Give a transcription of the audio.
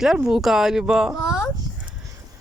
Bu galiba. Bak.